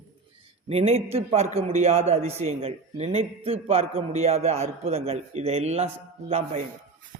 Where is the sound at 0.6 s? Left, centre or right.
Right.